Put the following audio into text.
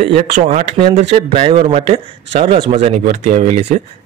108ની અંદર છે ડ્રાઈવર માટે સરસ મજાની ભરતી આવેલી છે.